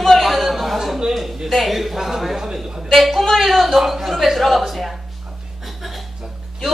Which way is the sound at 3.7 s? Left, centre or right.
Centre.